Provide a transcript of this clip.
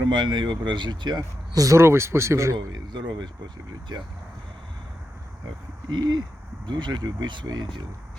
Нормальний образ життя. Здоровий спосіб життя. Здоровий спосіб життя. Так. І дуже любить своє діло.